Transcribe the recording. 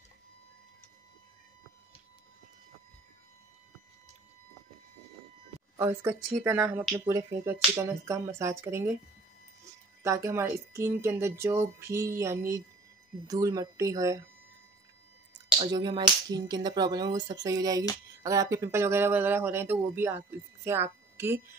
और इसको अच्छी तरह हम अपने पूरे फेस पर अच्छी तरह इसका मसाज करेंगे ताकि हमारे स्किन के अंदर जो भी यानी धूल मट्टी है और जो भी हमारी स्किन के अंदर प्रॉब्लम है वो सब सही हो जाएगी। अगर आपके पिंपल वगैरह वगैरह हो रहे हैं तो वो भी इससे आपकी।